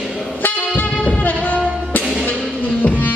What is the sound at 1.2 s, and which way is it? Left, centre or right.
Music, left.